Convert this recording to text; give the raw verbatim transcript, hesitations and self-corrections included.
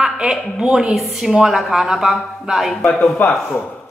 È buonissimo alla canapa, vai. Ho fatto un pacco.